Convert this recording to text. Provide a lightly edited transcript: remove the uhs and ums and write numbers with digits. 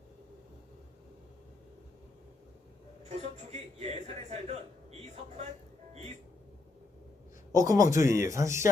조선 초기 예산에 살던 이성만, 금방 저기 예산시장.